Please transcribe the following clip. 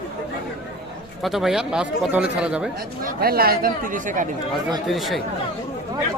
কত ভাইয়া লাস্ট কত হলে ছাড়া যাবে? ভাই লাস্ট দাম 30-এ কাটি। লাস্ট দাম 30-এ।